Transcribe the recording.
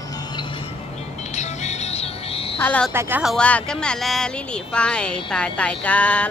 Hello，大家好啊！今日咧，Lily 翻嚟帶大家。